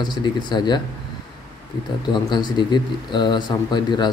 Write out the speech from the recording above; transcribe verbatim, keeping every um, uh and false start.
Sedikit saja, kita tuangkan sedikit eh, sampai dirasa.